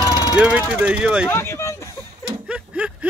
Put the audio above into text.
ये मिट्टी देखिए भाई।